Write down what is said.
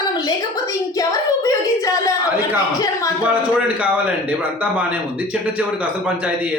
లేకపోతే ఇంకెవరికి ఉపయోగించాలి అన్న ఒక అది కామన్. టెన్షన్ మాత్రం. ఇవాళ చూడండి, కావాలంటే ఇప్పుడు అంతా బాగానే ఉంది. చిట్ట చివరికి అసలు పంచాయతీ.